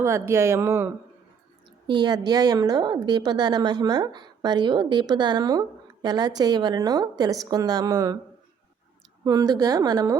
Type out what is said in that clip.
అధ్యాయము. ఈ అధ్యాయంలో దీపదాన మహిమ మరియు దీపదానము ఎలా చేయవలనో తెలుసుకుందాము. ముందుగా మనము.